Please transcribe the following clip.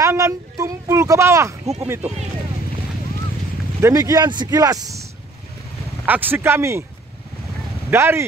Jangan tumpul ke bawah hukum itu. Demikian sekilas aksi kami dari.